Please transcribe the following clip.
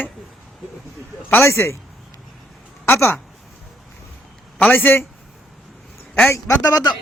পালাইছে আপা, পালাইছে। এই বাদ দাও, বাদ দাও।